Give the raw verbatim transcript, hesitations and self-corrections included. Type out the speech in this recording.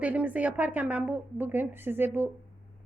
Modelimizi yaparken ben bu bugün size bu.